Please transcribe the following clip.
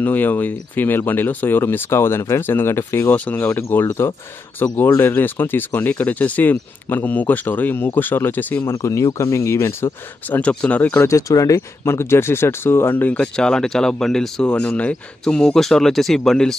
Female bundle. So ఎవరు miss కావద్దని friends, ఎందుకంటే ఫ్రీగా వస్తుంది కాబట్టి గోల్డ్తో. So gold earn చేసుకొని తీసుకోండి. ఇక్కడ వచ్చేసి మనకు మూకో స్టోర్. ఈ మూకో స్టోర్లో వచ్చేసి మనకు new coming events అని చెప్తున్నారు. ఇక్కడ వచ్చేసి చూడండి మనకు Jersey shirts and ఇంకా చాలా అంటే చాలా బండిల్స్ అని ఉన్నాయి. సో మూకో స్టోర్లో వచ్చేసి ఈ బండిల్స్.